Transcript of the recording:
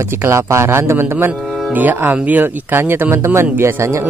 Mochi kelaparan teman-teman, dia ambil ikannya teman-teman. Biasanya.